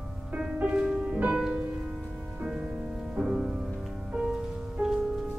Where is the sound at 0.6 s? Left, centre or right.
Centre.